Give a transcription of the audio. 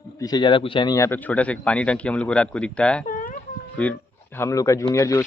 पीछे ज़्यादा कुछ है नहीं, यहाँ पे एक छोटा सा एक पानी टंकी हम लोग को रात को दिखता है। फिर हम लोग का जूनियर जो।